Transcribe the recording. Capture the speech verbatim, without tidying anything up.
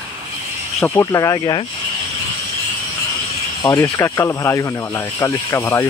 Support लगाया गया है और इसका कल भराई होने वाला है, कल इसका भराई।